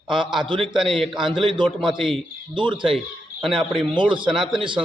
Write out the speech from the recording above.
આધુનિકતાની એક આંધળી દોટમાંથી દૂર થઈ અને આપણી મૂળ સનાતની.